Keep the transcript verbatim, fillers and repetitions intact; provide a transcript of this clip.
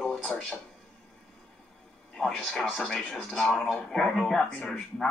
Insertion. Launch escape system is disarmed. Nominal orbital insertion.